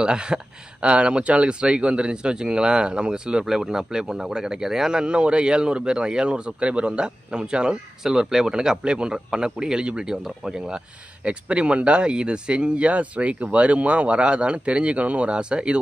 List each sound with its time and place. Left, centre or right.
0.0 s speech: centre